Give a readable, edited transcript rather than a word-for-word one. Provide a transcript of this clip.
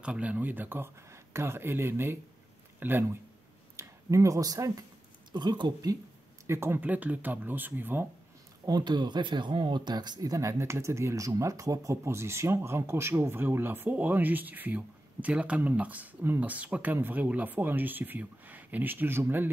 La nuit, d'accord, car elle est née la nuit. Numéro 5, recopie et complète le tableau suivant en te référant au texte. إذا عندنا ثلاثة ديال الجمل، trois propositions، غنكوشيو vrai ولا faux وغنجوستيفيو انطلاقا من النص، سواء كان vrai ولا faux غنجوستيفيو. يعني شتي الجملة.